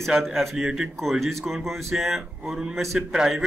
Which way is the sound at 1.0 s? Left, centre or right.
Centre.